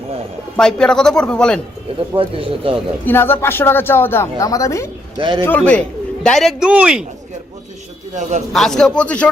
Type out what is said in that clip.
ভাই, পেয়ারা কত পড়বে বলেন? এটা 3500 টাকা দাম। 3500 টাকা চাওয়া দাম, দামাদামি Direct চলবে। ডাইরেক্ট দুই। আজকের 2500, 3000। আজকে 2500।